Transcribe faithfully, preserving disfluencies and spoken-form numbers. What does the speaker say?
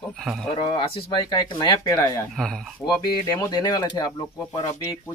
हाँ। और आशीष भाई का एक नया पेड़ आया है, हाँ हाँ वो अभी डेमो देने वाले थे आप लोग को, पर अभी कुछ।